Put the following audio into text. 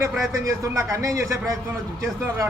ప్రయత్నం చేస్తున్నారు, నాకు అన్యాయం చేసే ప్రయత్నం చేస్తున్నారు.